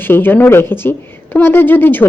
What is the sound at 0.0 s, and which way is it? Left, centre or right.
Speech, left.